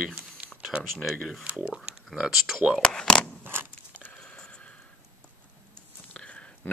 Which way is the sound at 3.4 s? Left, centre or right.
Right.